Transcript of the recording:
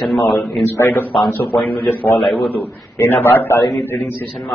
In spite of 500 પોઈન્ટનું જે fall આવ્યું હતું, એના બાદ કાલેની ટ્રેડિંગ સેશનમાં.